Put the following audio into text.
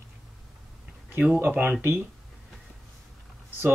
Q upon T. So